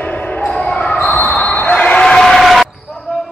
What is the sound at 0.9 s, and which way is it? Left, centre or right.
Basketball bounce, left.